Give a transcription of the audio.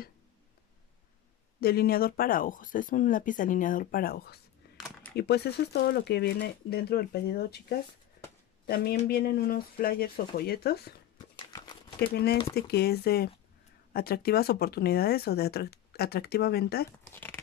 Delineador para ojos, es un lápiz delineador para ojos. Y pues eso es todo lo que viene dentro del pedido, chicas. También vienen unos flyers o folletos. Que viene este que es de atractivas oportunidades o de atractiva venta.